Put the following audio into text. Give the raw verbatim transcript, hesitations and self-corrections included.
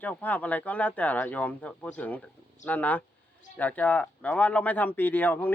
เจ้าภาพอะไรก็แล้วแต่ละโยมพูดถึงนั่นนะ อยากจะแบบว่าเราไม่ทำปีเดียวพวก